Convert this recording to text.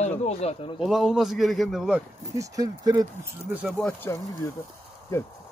O zaten hocam. Olması gereken de bu bak. Hiç tereddütsüz mesela bu açacağım videoda. Gel.